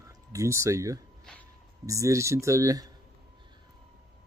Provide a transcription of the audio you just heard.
Gün sayıyor. Bizler için tabii.